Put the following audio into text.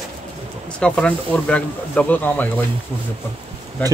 देखो इसका फ्रंट और बैक डबल काम आएगा भाई सूट के ऊपर। बैक।